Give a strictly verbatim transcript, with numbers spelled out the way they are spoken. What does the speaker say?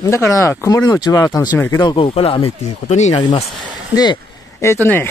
だから、曇りのうちは楽しめるけど、午後から雨っていうことになります。で、えっとね、